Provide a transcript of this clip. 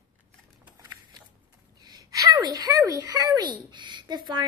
Hurry, hurry, hurry! The